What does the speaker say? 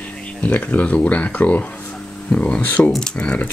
Ezekről az órákról van szó.